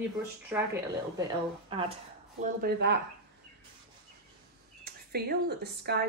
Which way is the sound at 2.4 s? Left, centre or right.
Right.